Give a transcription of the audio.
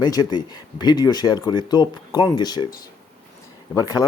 মেঝেতে, video share করে তোপ কংগ্রেসের। এবার খেলা।